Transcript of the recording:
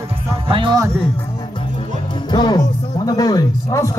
Tá em ordem. Show, manda boi. Olha os